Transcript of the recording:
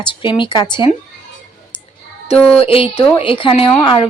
প্রেমিক আছেন। তো এই তো এখানেও আরও।